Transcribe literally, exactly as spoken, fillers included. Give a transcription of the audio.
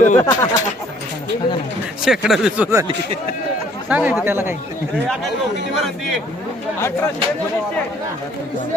शेकडा वीस झाली. सांगायचं त्याला काही.